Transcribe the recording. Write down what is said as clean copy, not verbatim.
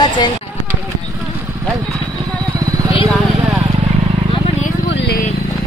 हेच बोलले.